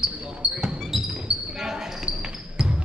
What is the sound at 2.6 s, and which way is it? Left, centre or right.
Music, centre.